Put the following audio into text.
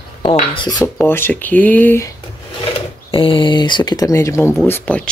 Ó, esse suporte aqui. Isso aqui também é de bambu, esse potinho.